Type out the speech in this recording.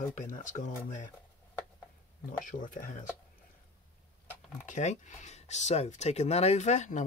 Hoping that's gone on there. Not sure if it has. Okay, so I've taken that over. Now